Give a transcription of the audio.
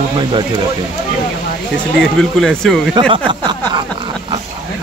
में ही बैठे रहते हैं। इसलिए बिल्कुल ऐसे हो गए।